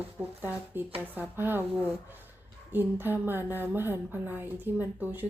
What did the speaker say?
Puttāpi tassa bahavo, indanāmā mahabbalā, iddhimanto